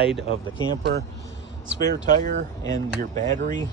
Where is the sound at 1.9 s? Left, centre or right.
Right.